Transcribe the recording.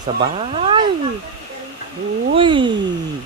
สบาย อุ้ย